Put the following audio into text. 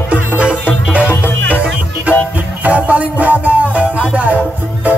Yang paling belakang ada.